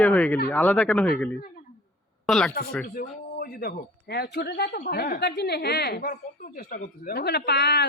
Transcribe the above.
হয়ে গেলি, আলাদা কেন হয়ে গেলি? লাগতেছে। ওই যে দেখো। হ্যাঁ, ছোটটা তো ঘরে ঢোকার জন্য। হ্যাঁ, ঢোকার কত চেষ্টা করতেছে দেখো। দেখো না পা।